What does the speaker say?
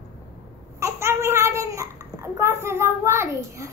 I thought we had in glasses already.